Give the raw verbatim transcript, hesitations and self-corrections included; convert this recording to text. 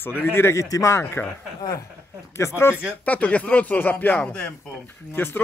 Devi dire chi ti manca. Chi è stronzo, tanto chi è stronzo lo sappiamo. Chi è stronzo.